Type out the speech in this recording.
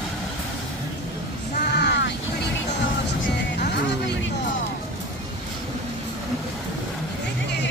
さあ、イングリッド、そしてアウトグリッド。ゼッケン。